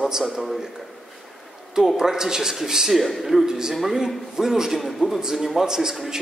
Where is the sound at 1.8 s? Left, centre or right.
Centre.